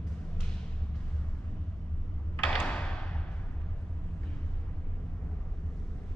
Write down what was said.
(no speech)